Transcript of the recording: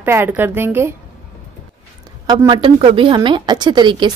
पे ऐड कर देंगे। अब मटन को भी हमें अच्छे तरीके